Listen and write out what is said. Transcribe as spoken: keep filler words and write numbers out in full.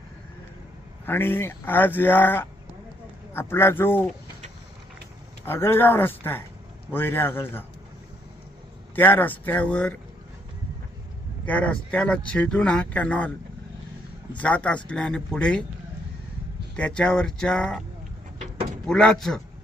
आणि आज या आपला जो आगळगाव रस्ता आहे, भोयरे आगळगाव, त्या रस्त्यावर त्या रस्त्याला छेदून हा कॅनॉल जात असल्याने पुढे त्याच्यावरच्या पुलाचं.